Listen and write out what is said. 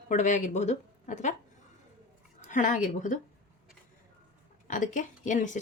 ಒಡವೆ ಆಗಿರಬಹುದು ಅಥವಾ ಹಣ ಆಗಿರಬಹುದು. ಅದಕ್ಕೆ ಏನು ಮೆಸೇಜ್?